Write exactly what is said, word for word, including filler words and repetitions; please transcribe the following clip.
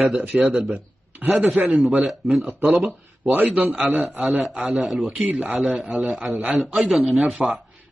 هذا في هذا الباب. هذا فعل النبلاء من الطلبة، وأيضا على على على الوكيل على على على العالم أيضا أن يرفع.